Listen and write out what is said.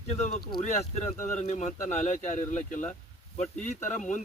ಉರಿ ಹಚ್ತೀರಿ ಅಂತಂದ್ರೆ ನಿಮ್ಮ ಅಂತ ನಾಲ್ಕು ಯಾರು ಇರ್ಲಿಕ್ಕಿಲ್ಲ. ಬಟ್ ಈ ಥರ ಮುಂದೆ.